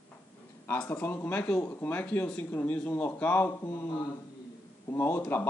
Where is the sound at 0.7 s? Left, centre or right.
Left.